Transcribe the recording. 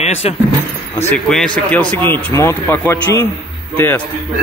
A sequência aqui é o seguinte: monta o pacotinho, testa.